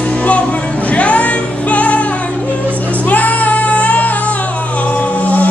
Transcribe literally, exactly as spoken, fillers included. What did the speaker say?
What we came for as well.